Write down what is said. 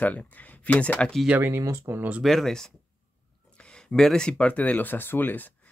Sale. Fíjense, aquí ya venimos con los verdes. Verdes y parte de los azules.